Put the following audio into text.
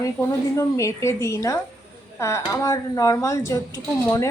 আমি কোনোদিনও মেপে দিই না, আমার নর্মাল যতটুকু মনে।